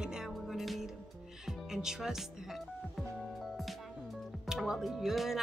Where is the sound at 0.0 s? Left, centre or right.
Centre.